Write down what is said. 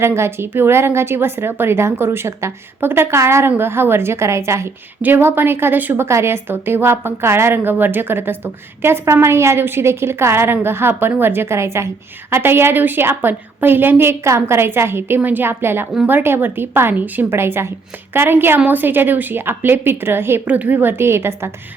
रंगाची, पिवळ्या रंगाची वस्त्र परिधान करू शकता. फक्त काळा रंग हा वर्ज्य करायचा आहे. जेव्हा पण एखादं शुभ कार्य असतो तेव्हा आपण काळा रंग वर्ज्य करत असतो. त्याचप्रमाणे या दिवशी देखील काळा रंग हा आपण वर्ज्य करायचा आहे. आता या दिवशी आपण पहिल्यांदा एक काम करायचं आहे, ते म्हणजे आपल्याला उंबरठ्यावरती पाणी शिंपडायचं आहे. कारण की अमावस्येच्या दिवशी आपले पित्र हे पृथ्वीवरती येत असतात.